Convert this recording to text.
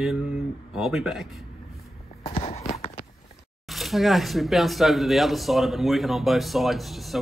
And I'll be back. Okay, so we bounced over to the other side. I've been working on both sides just so